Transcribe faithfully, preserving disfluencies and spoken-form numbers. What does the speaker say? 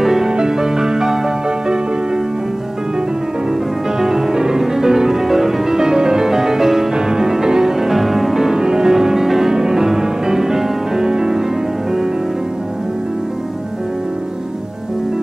(no speech)